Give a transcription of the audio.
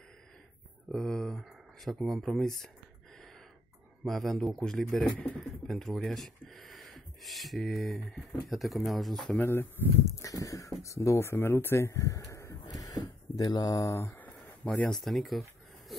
Așa cum v-am promis, mai aveam două cuși libere pentru uriași și iată că mi-au ajuns femelele. Sunt două femeluțe de la Marian Stănică.